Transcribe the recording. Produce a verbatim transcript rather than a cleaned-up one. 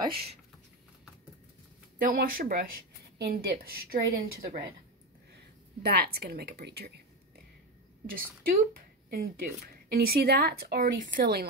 Brush. Don't wash your brush and dip straight into the red. That's gonna make a pretty tree. Just dupe and dupe. And you see that's already filling.